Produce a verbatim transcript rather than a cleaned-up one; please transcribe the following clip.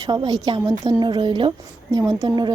সবাইকে আমন্ত্রণ রইল, নেমন্তন্ন।